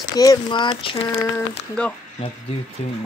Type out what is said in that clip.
Skip my turn. Go. You have to do two.